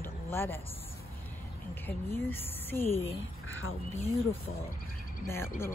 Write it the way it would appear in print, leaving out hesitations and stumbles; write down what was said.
Lettuce. And can you see how beautiful that little